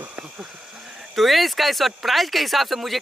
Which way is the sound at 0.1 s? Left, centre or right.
Right.